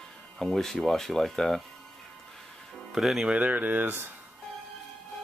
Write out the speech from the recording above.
I'm wishy-washy like that. But anyway, there it is.